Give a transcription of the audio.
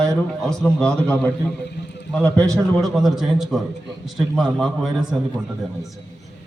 అవసరం రాదు కాబట్టి మళ్ళీ పేషెంట్లు కూడా కొందరు చేయించుకోరు, స్టిగ్మా మాకు వైరస్ ఎందుకు ఉంటుంది అనేసి.